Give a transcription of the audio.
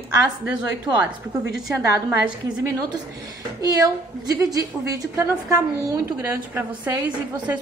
Às 18 horas, porque o vídeo tinha dado mais de 15 minutos e eu dividi o vídeo pra não ficar muito grande pra vocês e vocês.